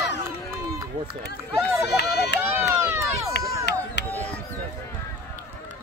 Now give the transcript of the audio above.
In Warsaw.